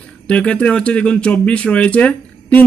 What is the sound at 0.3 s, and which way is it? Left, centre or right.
Speech, centre.